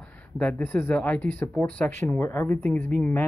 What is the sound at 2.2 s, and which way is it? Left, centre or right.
Speech, left.